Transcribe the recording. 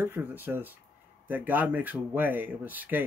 Scripture that says that God makes a way of escape.